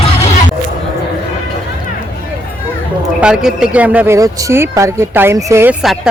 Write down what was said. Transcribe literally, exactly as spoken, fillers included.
পার্কের থেকে আমরা বেরোচ্ছি, পার্কের টাইম শেষ আটটা।